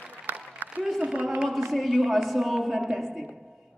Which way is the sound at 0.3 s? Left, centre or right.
Right.